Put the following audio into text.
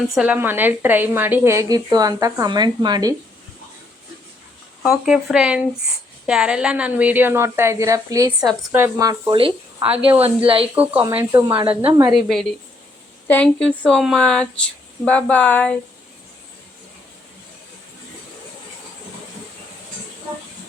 ಒಂದ್ಸಲ ಮನೇಲಿ ಟ್ರೈ ಮಾಡಿ ಹೇಗಿತ್ತು ಅಂತ ಕಮೆಂಟ್ ಮಾಡಿ. ಓಕೆ ಫ್ರೆಂಡ್ಸ್, ಯಾರೆಲ್ಲ ನನ್ನ ವೀಡಿಯೋ ನೋಡ್ತಾ ಇದ್ದೀರಾ, ಪ್ಲೀಸ್ ಸಬ್ಸ್ಕ್ರೈಬ್ ಮಾಡ್ಕೊಳ್ಳಿ. ಹಾಗೆ ಒಂದು ಲೈಕು, ಕಮೆಂಟು ಮಾಡೋದನ್ನ ಮರಿಬೇಡಿ. Thank you so much. Bye.